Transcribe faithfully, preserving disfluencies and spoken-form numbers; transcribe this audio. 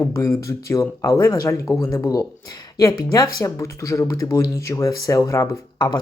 Побили б з утілом, але, на жаль, нікого не було. Я піднявся, бо тут уже робити було нічого, я все ограбив. А.